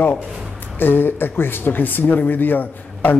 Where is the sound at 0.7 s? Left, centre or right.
Left.